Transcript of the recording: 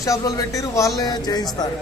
షాప్లో పెట్టారు, వాళ్ళే చేయిస్తారు.